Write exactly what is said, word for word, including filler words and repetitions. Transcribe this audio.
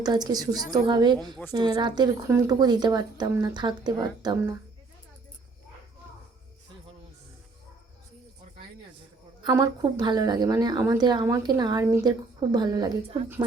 আজকে সুস্থভাবে রাতের ঘুমটুকু দিতে পারতাম না, থাকতে পারতাম না। আমার খুব ভালো লাগে, মানে আমাদের আমাকে না আর্মিদের খুব ভালো লাগে, খুব।